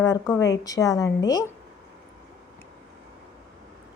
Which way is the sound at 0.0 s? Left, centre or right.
Centre.